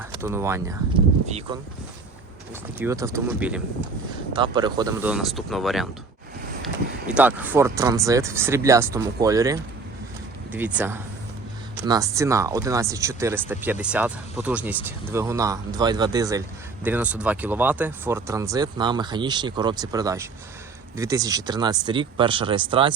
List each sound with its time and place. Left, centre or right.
0.0 s speech: centre
1.3 s speech: centre
2.7 s speech: centre
7.1 s speech: centre